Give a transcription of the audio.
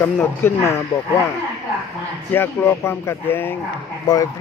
กำหนดขึ้นมาบอกว่า อย่ากลัวความขัดแย้งบ่อย